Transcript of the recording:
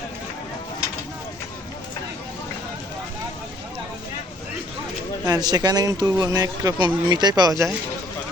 আর সেখানে কিন্তু অনেক রকম মিঠাই পাওয়া যায়।